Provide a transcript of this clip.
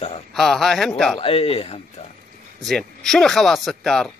ها هاي هم تار. اي هم تار. زين، شنو خواص التار؟